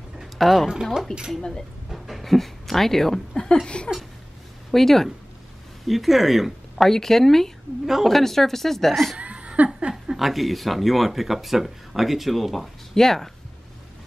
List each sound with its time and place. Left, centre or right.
0.2 s a sound: centre
1.1 s speech: centre
1.9 s a woman's voice: centre
3.6 s a sound: left
4.6 s speech: centre
6.9 s speech: centre
7.8 s a woman's voice: centre
8.1 s speech: centre
9.2 s laughter: right
9.8 s a sound: centre
10.1 s speech: centre